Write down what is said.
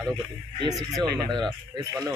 అదొకటి. BS6 ఉంది మన దగ్గర, ఫేజ్ 1.